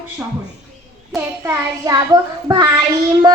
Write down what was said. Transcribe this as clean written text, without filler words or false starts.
শহরে। সেটা যাব ভারী।